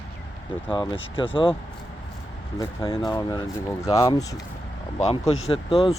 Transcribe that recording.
그 다음에 식혀서 블랙탕이 나오면 이제 거기서 뭐 암컷이 됐던.